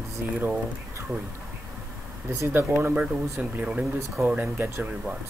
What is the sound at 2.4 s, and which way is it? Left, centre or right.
Speech, right.